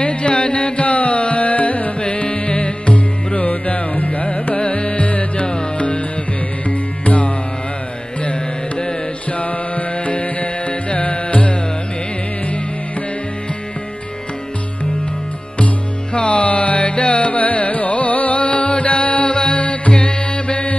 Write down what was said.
जन गावे मृदंग बजावे, नारद शारद मेरे। खाडव ओडव के।